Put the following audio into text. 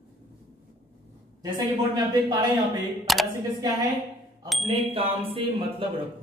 जैसा कि बोर्ड में आप देख पा रहे हैं, यहाँ पे पहला सेंटेंस क्या है, अपने काम से मतलब रखो।